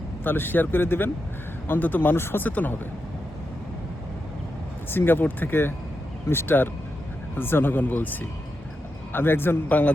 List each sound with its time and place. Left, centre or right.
0.3 s speech: left
2.5 s speech: left
4.9 s speech: left